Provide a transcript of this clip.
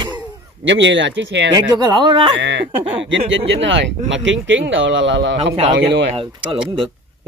Giống như là chiếc xe kẹt vô cái lỗ đó. À, dính dính dính thôi mà kiến kiến đồ là không còn gì luôn rồi. Có lũng được.